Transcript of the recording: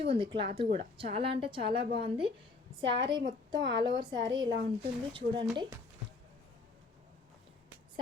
ఉంది క్లాత్ కూడా చాలా అంటే చాలా బాగుంది. శారీ మొత్తం ఆల్ ఓవర్ శారీ ఇలా ఉంటుంది చూడండి.